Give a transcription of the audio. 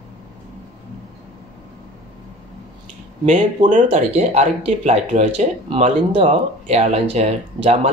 মে 15 তারিখে আরেকটি ফ্লাইট রয়েছে মালিন্দো এয়ারলাইন্সের, যা।